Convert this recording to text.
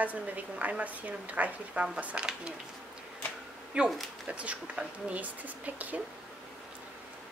Bewegung einmassieren und mit reichlich warmem Wasser abnehmen. Jo, hört sich gut an. Nächstes Päckchen.